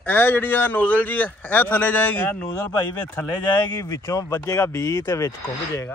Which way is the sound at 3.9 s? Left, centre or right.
Left.